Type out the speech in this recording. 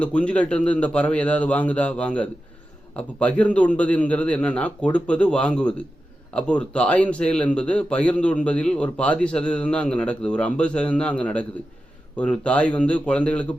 இந்த குஞ்சுகள்கிட்ட இருந்து இந்த பறவை ஏதாவது வாங்குதா? வாங்காது. அப்போ பகிர்ந்து உண்பதுங்கிறது என்னன்னா கொடுப்பது, வாங்குவது. அப்போ ஒரு தாயின் செயல் என்பது பகிர்ந்து உண்பதில் ஒரு பாதி சதவீதம் தான் அங்கே நடக்குது, ஒரு 50% தான் அங்கே நடக்குது. ஒரு தாய் வந்து குழந்தைகளுக்கு.